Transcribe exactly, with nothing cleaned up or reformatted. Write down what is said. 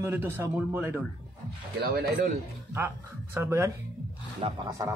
Mo dito sa Mulmul, idol. Kilawin, idol. Ah, sarap ba yan? Napakasarap.